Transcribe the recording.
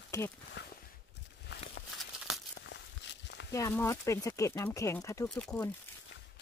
เก็บ หญ้ามอสเป็นสะเก็ดน้ำแข็งค่ะทุกๆคน